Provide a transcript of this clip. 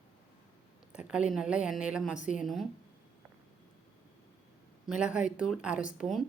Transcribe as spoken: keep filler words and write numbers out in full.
தக்காளி நல்லா எண்ணெயில் மசியணும். மிளகாய்த்தூள் அரை ஸ்பூன்.